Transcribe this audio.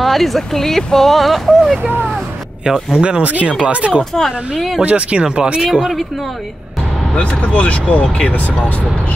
Adi za klip, ovo ono, oh my god. Ja mogu ja da mu skinem plastiku? Otvara, ne. Hoću da skinem plastiku. Nije, mora biti novi. Znaš da kad voziš kolo, okej da se malo slupaš?